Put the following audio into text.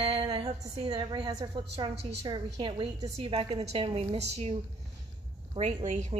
And I hope to see that everybody has their Flipstrong t-shirt. We can't wait to see you back in the gym. We miss you greatly.